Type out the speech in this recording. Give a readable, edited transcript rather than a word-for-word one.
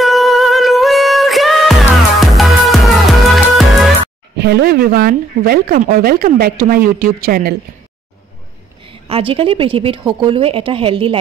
On we'll go. Hello everyone, welcome or welcome back to my YouTube channel. আজিকালি পৃথিৱীত সকলোৱে এটা healthy.